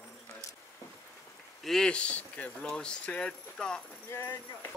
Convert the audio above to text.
Ish, ke blow seta.